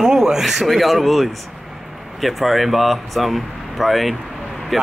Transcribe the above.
Woolworths. We're going to Woolies. Get protein bar, some protein. Get